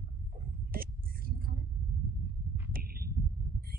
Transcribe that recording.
Skin color.